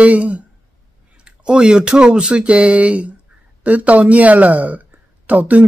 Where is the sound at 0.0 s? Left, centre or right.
Right.